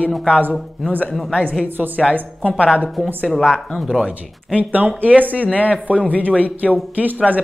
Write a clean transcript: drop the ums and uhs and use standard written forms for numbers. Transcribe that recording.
No caso, nas redes sociais, comparado com o celular Android. Então, esse, né, foi um vídeo aí que eu quis trazer.